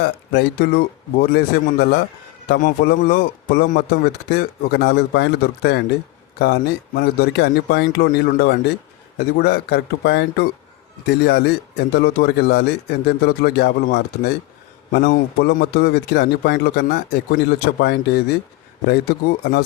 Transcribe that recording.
రైతులు బోర్లేసే ముందల తమ పొలంలో పొలం మొత్తం వెతికితే ఒక 4-5 పాయింట్లు దొరుకుతాయండి. కానీ మనకు దొరికే అన్ని పాయింట్లు నీళ్ళు ఉండవండి. అది కూడా కరెక్ట్ పాయింట్ తెలియాలి, ఎంత లోతు వరకు వెళ్ళాలి, ఎంతెంత లోతులో గ్యాపులు మారుతున్నాయి, మనం పొలం మొత్తంలో వెతికిన అన్ని పాయింట్ల కన్నా ఎక్కువ నీళ్ళు వచ్చే పాయింట్ ఏది, రైతుకు అనవసరం.